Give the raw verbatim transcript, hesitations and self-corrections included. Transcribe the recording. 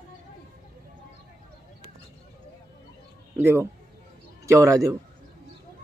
देखो क्या हो रहा है, देखो।